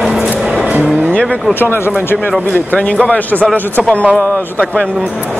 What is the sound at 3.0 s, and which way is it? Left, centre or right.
Speech, left.